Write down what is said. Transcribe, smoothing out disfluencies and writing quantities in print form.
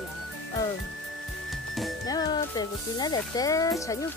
Nếu về của chị nói để té sợ như.